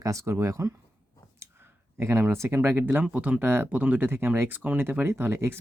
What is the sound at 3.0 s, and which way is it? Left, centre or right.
Speech, centre.